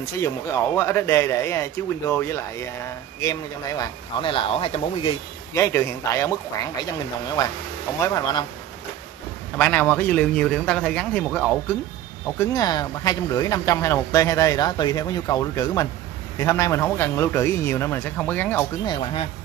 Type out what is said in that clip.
Mình sẽ dùng một cái ổ SSD để chứa Windows với lại game trong đây các bạn. Ổ này là ổ 240GB, giá thị trường hiện tại ở mức khoảng 700.000 đồng các bạn. Ổ mới 3 năm. Bạn nào mà có dữ liệu nhiều thì chúng ta có thể gắn thêm một cái ổ cứng 250, 500 hay là 1T 2T gì đó, tùy theo cái nhu cầu lưu trữ của mình. Thì hôm nay mình không có cần lưu trữ gì nhiều nên mình sẽ không có gắn cái ổ cứng này các bạn ha.